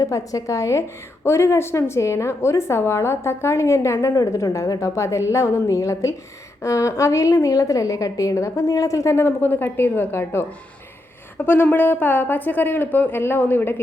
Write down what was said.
പച്ചക്കായ, ഒരു കഷ്ണം ചേന, ഒരു സവാള, തക്കാളി ഞാൻ രണ്ടെണ്ണം എടുത്തിട്ടുണ്ടായിരുന്നു കേട്ടോ. അപ്പോൾ അതെല്ലാം ഒന്ന് നീളത്തിൽ, അവിയലിന് നീളത്തിലല്ലേ കട്ട് ചെയ്യേണ്ടത്, അപ്പോൾ നീളത്തിൽ തന്നെ നമുക്കൊന്ന് കട്ട് ചെയ്ത് വെക്കാം കേട്ടോ. അപ്പോൾ നമ്മൾ പച്ചക്കറികളിപ്പം എല്ലാം ഒന്ന് ഇവിടെ.